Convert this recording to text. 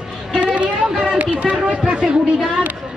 Que debieron garantizar nuestra seguridad.